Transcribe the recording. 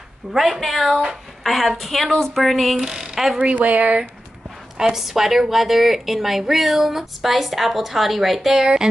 Right now, I have candles burning everywhere. I have sweater weather in my room, spiced apple toddy right there. And